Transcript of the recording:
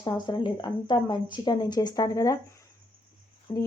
అవసరం లేదు, అంతా మంచిగా నేను చేస్తాను కదా. నీ.